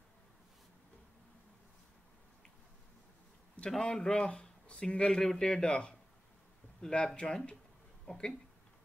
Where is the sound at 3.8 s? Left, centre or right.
Centre.